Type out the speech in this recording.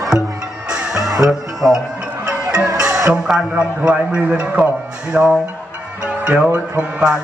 เรื่องสอง ชมการรำถวายมือกันก่อนพี่น้อง เดี๋ยวชมการ